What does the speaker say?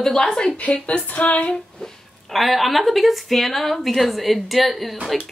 The glass I picked this time, I'm not the biggest fan of because it did, like,